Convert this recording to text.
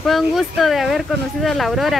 Fue un gusto de haber conocido a la Aurora.